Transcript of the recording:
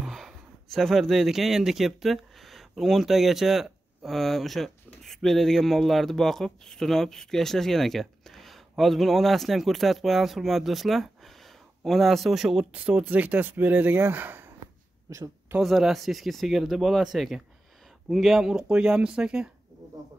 Safarda ekan, endi kelibdi. 10 tagacha o'sha sut beradigan mollarni boqib, sutini olib, sutga ishlashgan ekan. Hozir buni onasini ham ko'rsatib qo'yamiz, hurmatli do'stlar. Onasi o'sha 30 ta 32 ta sut beradigan o'sha toza rossiyskiy sigirni bolasi ekan. Bunga ham urug' qo'yganmisiz aka?